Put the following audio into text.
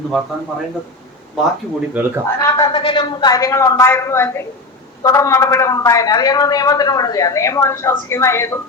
വർത്താനം പറയേണ്ടത്. ബാക്കി കൂടി കേൾക്കാം. അതിനകത്ത് എന്തെങ്കിലും കാര്യങ്ങൾ ഉണ്ടായിരുന്നുവെങ്കിൽ തുടർ നടപടികൾ ഉണ്ടായേനെ. അത് ഞങ്ങൾ നിയമത്തിന് വിടുകയാണ്. നിയമം അനുശാസിക്കുന്ന ഏതും.